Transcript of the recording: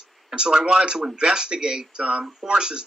And so I wanted to investigate horses.